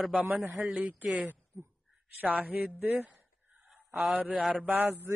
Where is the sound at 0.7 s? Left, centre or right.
Right.